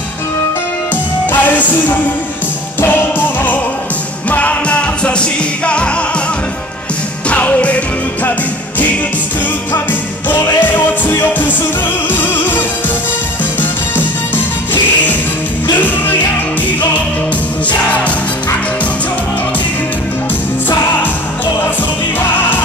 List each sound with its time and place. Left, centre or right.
1.2 s music: left
7.2 s music: centre
11.1 s music: left